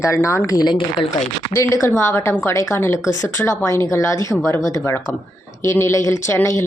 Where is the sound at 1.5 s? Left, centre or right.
Left.